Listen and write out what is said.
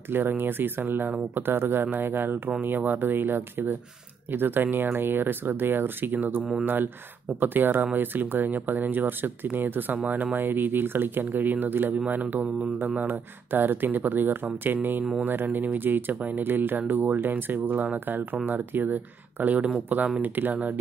ഇറങ്ങിയ സീസണിലാണ് 36-കാരനായ കാൽഡറോൺ ഈ അവാർഡ് കൈക്കലാക്കിയത്. ഇത് തന്നെയാണ് ഏറെ ശ്രദ്ധയാകർഷിക്കുന്നതും. എന്നാൽ 36-ാം വയസ്സിലും കഴിഞ്ഞ 15 വർഷത്തിനേത് സമാനമായ രീതിയിൽ കളിക്കാൻ കഴിയുന്നതിൽ അഭിമാനം തോന്നുന്നുണ്ടെന്നാണ് താരത്തിന്റെ പ്രതികരണം. ചെന്നൈയിൻ 3-2-ന് വിജയിച്ച ഫൈനലിൽ രണ്ട് ഗോൾലൈൻ സേവുകളാണ് കാൽഡറോൺ നടത്തിയത്. കളിയുടെ 30-ാം മിനിറ്റിലാണ്.